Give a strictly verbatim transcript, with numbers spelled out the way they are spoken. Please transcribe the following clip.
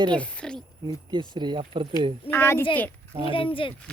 നിത്യശ്രീ. നിത്യശ്രീ. അപ്പുറത്ത്? ആദിത്യൻ. നിരഞ്ജൻ.